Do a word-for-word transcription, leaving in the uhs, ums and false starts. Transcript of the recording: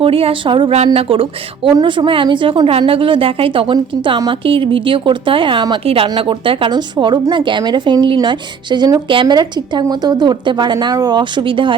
করি আর স্বরূপ রান্না করুক। অন্য সময় আমি যখন রান্নাগুলো দেখাই তখন কিন্তু আমাকেই ভিডিও করতে হয় আর আমাকেই রান্না করতে হয়, কারণ স্বরূপ না ক্যামেরা ফ্রেন্ডলি নয়, সেই জন্য ক্যামেরা ঠিকঠাক মতো ধরতে পারে না আর ওর অসুবিধা হয়।